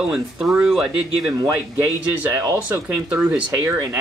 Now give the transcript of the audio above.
Going through, I did give him white gauges. I also came through his hair and